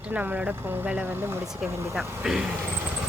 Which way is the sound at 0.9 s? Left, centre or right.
Right.